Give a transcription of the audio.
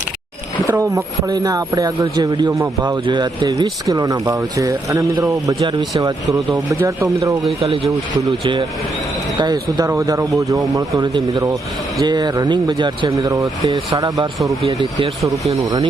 મિત્રો, મગફળીના આપણે આગળ જે વિડીયોમાં ભાવ જોયા તે 20 કિલોના ભાવ છે. અને મિત્રો, બજાર વિશે વાત કરું તો બજાર તો મિત્રો ગઈકાલે જેવું જ ખુલ્લું છે, કાંઈ સુધારો વધારો બહુ જોવા મળતો નથી. મિત્રો, જે રનિંગ બજાર છે મિત્રો, તે 1250 રૂપિયાથી 1300 રૂપિયાનું રનિંગ.